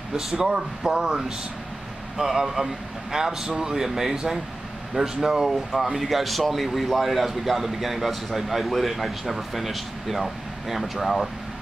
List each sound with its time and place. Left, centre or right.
0.1 s speech: right
3.7 s speech: centre
5.2 s speech: centre
5.5 s speech: centre